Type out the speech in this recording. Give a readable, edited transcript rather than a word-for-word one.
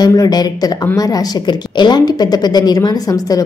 టైంలో డైరెక్టర్ అమ్మ రాజశేఖర్ కి ఎలాంటి పెద్ద పెద్ద నిర్మాణ సంస్థలు.